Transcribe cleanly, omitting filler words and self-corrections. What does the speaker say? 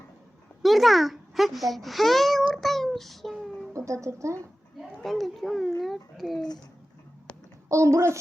Nerede? He, oradaymış ya. Bu da burada. Ben de diyorum nerede? Oğlum burası.